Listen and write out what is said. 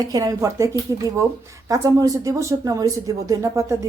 দেখেন আমি ভর্তায় কী কী দিব, কাঁচামরিচ দিব, শুকনো মরিচ দিব, ধনিয়া পাতা দিব।